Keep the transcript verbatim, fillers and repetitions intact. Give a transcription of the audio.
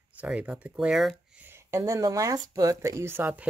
Sorry about the glare. And then the last book that you saw